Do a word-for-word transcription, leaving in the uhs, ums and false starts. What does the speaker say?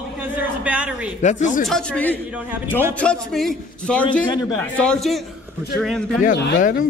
Because there's a battery. Don't That isn't. touch me. You don't have any weapons Don't touch me. Sergeant. Sergeant. Put your hands behind your back. Yeah, let him.